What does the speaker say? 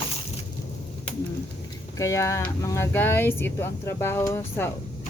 Kaya mga guys, ito ang trabaho sa